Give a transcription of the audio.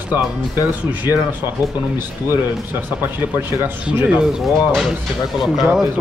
Gustavo, não pega sujeira na sua roupa, não mistura, sua sapatilha pode chegar suja da prova, você vai colocar ela.